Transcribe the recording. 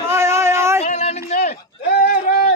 আয় আয় আয়।